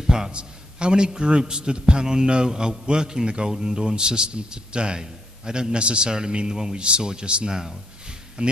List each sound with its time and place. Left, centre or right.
0.1 s a man's voice: right